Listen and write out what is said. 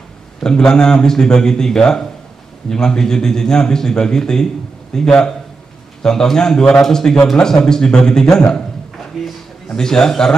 Dan bilangan habis dibagi 3, jumlah digit-digitnya habis dibagi 3. Contohnya 213 habis dibagi 3 nggak? Habis. Habis ya, karena